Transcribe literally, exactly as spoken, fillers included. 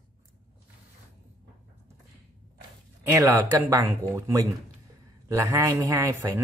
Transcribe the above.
L cân bằng của mình là hai mươi hai phẩy năm.